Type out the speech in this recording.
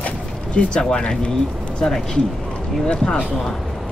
这10万年才来起，因为咧拍山。